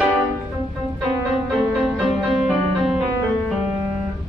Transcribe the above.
(no speech)